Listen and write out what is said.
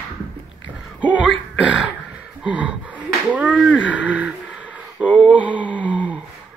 Hoi. Hoi. Oh.